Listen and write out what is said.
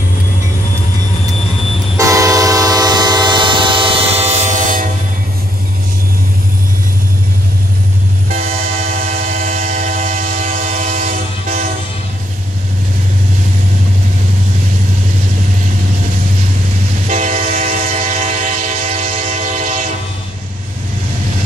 (no speech)